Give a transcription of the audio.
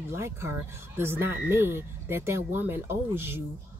Like her does not mean that that woman owes you.